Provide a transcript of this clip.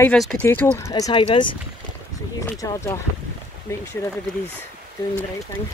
High-vis potato is high-vis, so he's in charge of making sure everybody's doing the right thing.